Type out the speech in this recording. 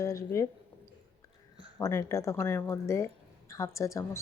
আসবে অনেকটা, তখন এর মধ্যে হাফ চা চামচ।